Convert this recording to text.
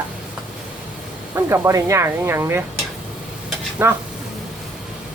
มันก็บ่ได้ยากอิหยังเด้ เนาะ